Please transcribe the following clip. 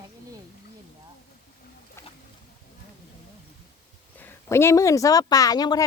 พ่อใหญ่มื่นสว่าป่ายังบ่ทัน